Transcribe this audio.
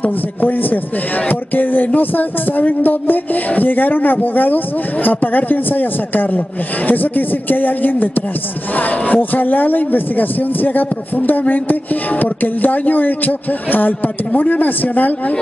Consecuencias, porque de no saben dónde llegaron abogados a pagar fianza y a sacarlo. Eso quiere decir que hay alguien detrás. Ojalá la investigación se haga profundamente, porque el daño hecho al patrimonio nacional.